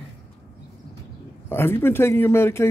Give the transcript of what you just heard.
Have you been taking your medication?